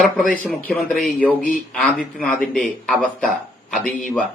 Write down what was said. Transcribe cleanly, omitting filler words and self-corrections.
ഉത്തർപ്രദേശ് മുഖ്യമന്ത്രി യോഗി ആദിത്യനാഥിന്റെ അവസ്ഥ അതീവ